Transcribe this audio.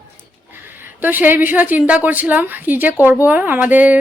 তো সেই বিষয়ে চিন্তা করছিলাম কী যে করব। আমাদের।